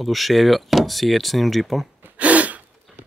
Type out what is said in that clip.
Oduševio siječnim džipom.